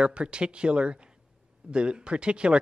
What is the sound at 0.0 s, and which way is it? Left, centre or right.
Speech, right.